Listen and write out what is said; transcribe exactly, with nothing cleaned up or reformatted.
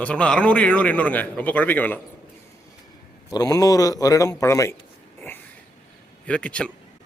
நான் சொன்னா அறநூறு, எழுநூறு, எண்ணூறுங்க. ரொம்ப குழப்பிக்க வேணாம். ஒரு முந்நூறு வருடம் பழமை. இது கிச்சன்.